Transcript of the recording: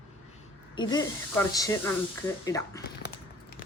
ഇത് കുറച്ച് നമുക്ക് ഇടാം.